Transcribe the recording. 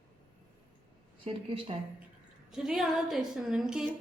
ശരിക്കും ഇഷ്ടമായി. ശരിയാണ്, ടേസ്റ്റ് ഉണ്ട് എനിക്ക്.